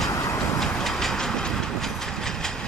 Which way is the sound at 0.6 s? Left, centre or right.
Centre.